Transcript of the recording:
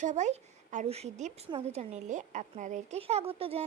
সবাই আরুষি দীপস মধু চ্যানেলে আপনাদেরকে স্বাগত জানাই।